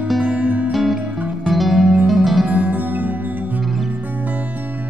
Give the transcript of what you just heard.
(no speech)